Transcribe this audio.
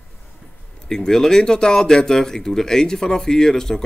Ik wil er in totaal 30. Ik doe er eentje vanaf hier, dus dan